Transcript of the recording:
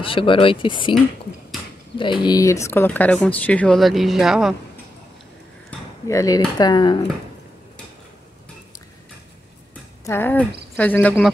Chegou era 8:05. Daí eles colocaram alguns tijolos ali já, ó. E ali ele tá fazendo alguma